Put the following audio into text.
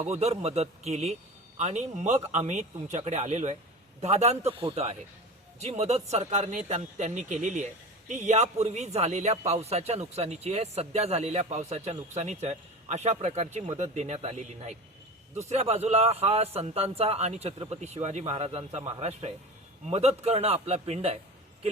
अगोदर मदत केली आणि मग आम्ही तुमच्याकडे आलेलो आहे. धादांत खोटं आहे. जी मदत सरकारने त्यांनी केलेली आहे ती यापूर्वी झालेल्या पावसाच्या नुकसानीची आहे, सध्या झालेल्या पावसाच्या नुकसानीच आहे. अशा प्रकारची मदत देण्यात आलेली नाही. दुसऱ्या बाजूला हा संतांचा आणि छत्रपती शिवाजी महाराजांचा महाराष्ट्र आहे. मदत करणं आपला पिंड आहे.